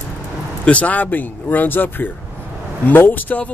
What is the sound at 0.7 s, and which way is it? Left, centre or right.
Speech, left.